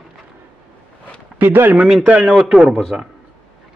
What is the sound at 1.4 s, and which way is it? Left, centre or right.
Speech, right.